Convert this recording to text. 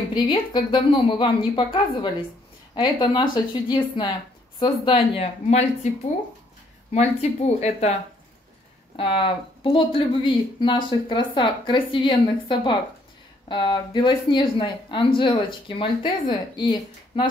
Привет! Как давно мы вам не показывались. А это наше чудесное создание Мальтипу. Мальтипу — это плод любви наших красивенных собак, белоснежной Анжелочки Мальтезе и